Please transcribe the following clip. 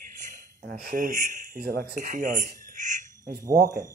And I shoot. He's at like 60 yards. He's walking.